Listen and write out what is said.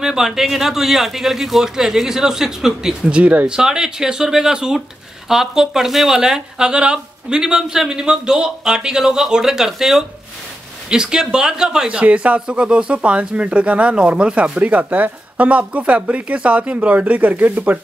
में बांटेंगे ना तो ये आर्टिकल की कॉस्ट रह जाएगी सिर्फ 650। जी राइट। 650 रुपए का सूट आपको पड़ने वाला है अगर आप मिनिमम से मिनिमम 2 आर्टिकलों का ऑर्डर करते हो। इसके बाद का फायदा 600-700 का दोस्तों 5 मीटर का ना नॉर्मल फैब्रिक आता है। हम आपको फैब्रिक के साथ एम्ब्रॉयडरी करके दुपट्टा।